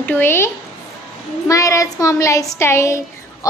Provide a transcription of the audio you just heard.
To a Myra's mom lifestyle.